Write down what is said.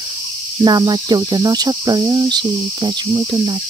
Nas mas caum cov no tshaj plaws, tab sis cas tsis muaj ib tug nas.